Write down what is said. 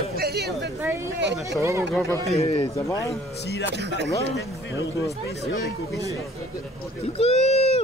Ça va, mon grand papy ? Eh, ça va ? Ça va ? Ouais, toi ? Oui. Coucou.